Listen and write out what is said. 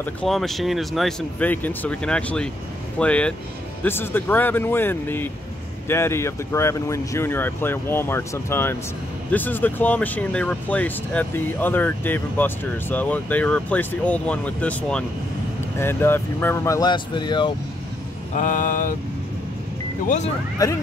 The claw machine is nice and vacant, so we can actually play it. This is the Grab and Win, the daddy of the Grab and Win Junior I play at Walmart sometimes. This is the claw machine they replaced at the other Dave & Buster's. They replaced the old one with this one. And if you remember my last video, it wasn't, I didn't